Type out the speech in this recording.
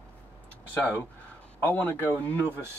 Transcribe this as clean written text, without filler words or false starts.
So I want to go another